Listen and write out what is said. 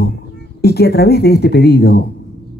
Y que a través de este pedido.